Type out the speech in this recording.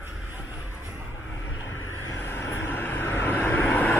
(no speech)